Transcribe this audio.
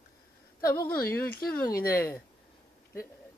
ただ僕の YouTube にね、